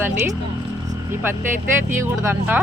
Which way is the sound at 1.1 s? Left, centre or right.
Centre.